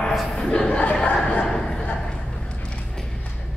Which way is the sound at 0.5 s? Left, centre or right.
Left.